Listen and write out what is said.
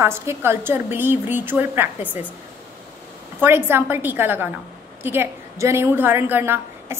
Cast के culture, belief, ritual practices. For example टीका लगाना, ठीक है, जनेऊ धारण करना।